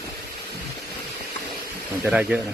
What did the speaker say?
มันจะได้เยอะนะ